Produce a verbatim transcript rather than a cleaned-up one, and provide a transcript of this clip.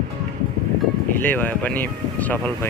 ढिलै भए पनि सफल भए।